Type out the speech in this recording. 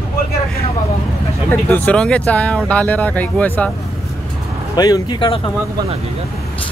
दूसरों के चाय उठा ले रहा कहीं को ऐसा। भाई उनकी कड़क हमारे को बना दिया।